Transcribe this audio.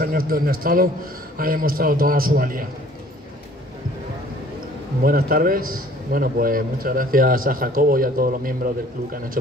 Años donde ha estado ha demostrado toda su valía. Buenas tardes. Bueno, pues muchas gracias a Jacobo y a todos los miembros del club que han hecho